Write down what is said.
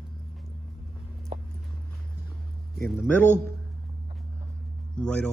In the middle, right